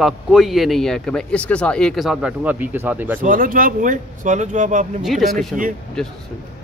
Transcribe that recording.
कोई ये नहीं है कि मैं इसके साथ, ए के साथ बैठूंगा, बी के साथ नहीं बैठूंगा। सवाल जवाब हुए? सवाल जवाब आपने जी, डिस्कशन।